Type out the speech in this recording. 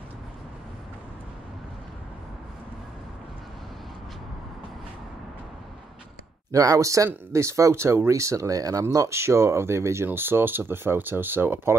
Now, I was sent this photo recently, and I'm not sure of the original source of the photo, so apologies.